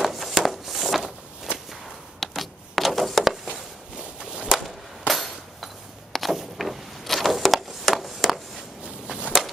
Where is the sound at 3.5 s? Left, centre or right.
Centre.